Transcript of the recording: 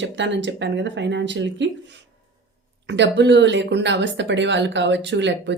చెప్తానని చెప్పాను కదా, ఫైనాన్షియల్కి డబ్బులు లేకుండా అవస్థపడే వాళ్ళు కావచ్చు, లేకపోతే.